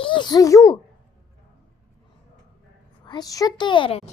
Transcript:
Лізою. 24.